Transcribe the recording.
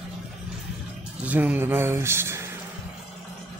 Zoom the most.